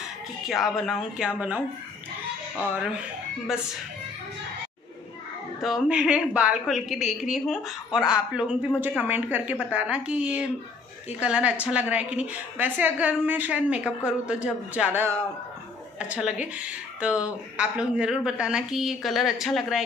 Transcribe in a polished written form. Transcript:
कि क्या बनाऊँ क्या बनाऊँ। और बस तो मैं बाल खोल के देख रही हूँ और आप लोग भी मुझे कमेंट करके बताना कि ये कलर अच्छा लग रहा है कि नहीं। वैसे अगर मैं शायद मेकअप करूँ तो जब ज़्यादा अच्छा लगे, तो आप लोग ज़रूर बताना कि ये कलर अच्छा लग रहा है।